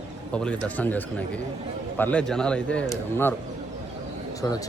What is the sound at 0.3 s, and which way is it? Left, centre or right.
Speech, centre.